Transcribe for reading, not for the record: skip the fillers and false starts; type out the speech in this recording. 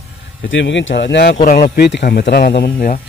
Jadi mungkin jaraknya kurang lebih 3 meteran teman-teman ya.